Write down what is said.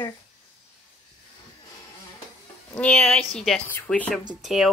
Yeah, I see that swish of the tail.